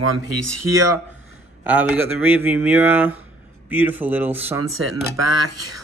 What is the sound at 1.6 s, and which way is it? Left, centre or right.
Speech, centre.